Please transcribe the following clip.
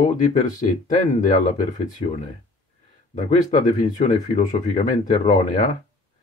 Di per sé tende alla perfezione. Da questa definizione filosoficamente erronea.